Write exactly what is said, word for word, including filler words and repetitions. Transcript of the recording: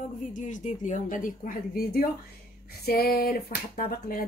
فيديو جديد. اليوم غادي يكون واحد الفيديو مختلف، واحد الطبق اللي غادي.